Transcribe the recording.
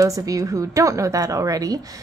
Those of you who don't know that already.